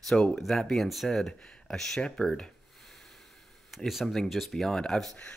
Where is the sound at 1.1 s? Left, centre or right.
Centre.